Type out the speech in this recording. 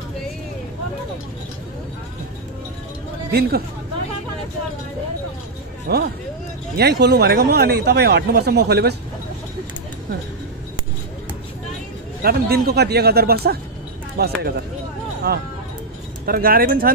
दिनको हो यहीँ खोल्नु भनेको म, अनि तपाईँ हट्नुपर्छ म खोलेपछि। र पनि दिनको कति 1000 बस्छ? बस्छ 1000। अँ, तर गाह्रै पनि छ।